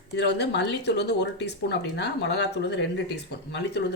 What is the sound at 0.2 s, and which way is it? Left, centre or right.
Speech, left.